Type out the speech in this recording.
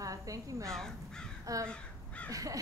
Thank you, Mel.